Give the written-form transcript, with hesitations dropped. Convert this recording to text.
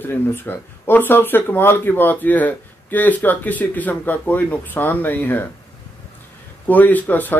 नुस्खा है। और सबसे कमाल की बात यह है कि इसका किसी किस्म का कोई नुकसान नहीं है, कोई इसका।